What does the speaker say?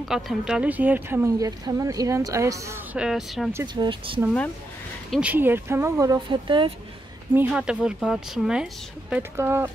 Կաթ եմ տալիս, երբեմն, երբեմն իրենց այս սրանցից վերցնում եմ։ Ինչի երբեմն, որովհետև մի հատը որ բացում ես, պետք է։